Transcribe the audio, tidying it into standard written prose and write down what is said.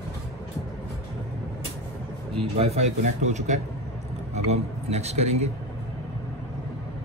जी, wifi connect हो चुका है। अब हम नेक्स्ट करेंगे।